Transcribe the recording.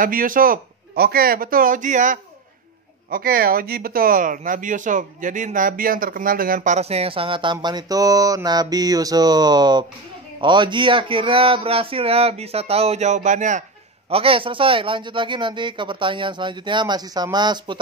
Nabi Yusuf. Oke, betul Oji ya. Oke, Oji betul. Nabi Yusuf. Jadi Nabi yang terkenal dengan parasnya yang sangat tampan itu Nabi Yusuf. Oji akhirnya berhasil ya, bisa tahu jawabannya. Oke, selesai. Lanjut lagi nanti ke pertanyaan selanjutnya, masih sama seputar.